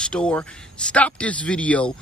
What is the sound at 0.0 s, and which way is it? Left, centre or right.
A man's voice, centre.